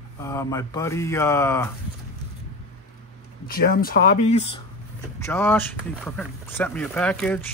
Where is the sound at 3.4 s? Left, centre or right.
Left.